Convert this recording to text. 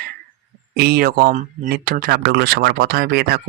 এই রকম নিত্য নতুন আপডেটগুলো সবার প্রথমে পেয়ে থাকো।